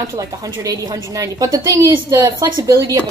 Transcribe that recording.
To like 180, 190. But the thing is, the flexibility of a